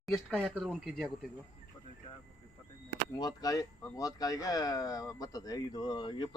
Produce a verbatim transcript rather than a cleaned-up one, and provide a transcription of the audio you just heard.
ಎಷ್ಟು ಕಾಯಿ ಹಾಕಿದ್ರೆ ಒಂದು ಕೆಜಿ ಆಗುತ್ತೆ ಇದು? ಮೂವತ್ತು ಕಾಯಿ, ಮೂವತ್ತು ಕಾಯಿಗೆ ಬರ್ತದೆ ಇದು.